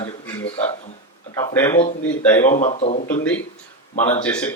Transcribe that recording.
చెప్పి దీని యొక్క అర్థం. అంటే అప్పుడు ఏమవుతుంది, దైవం మనతో ఉంటుంది, మనం చేసే.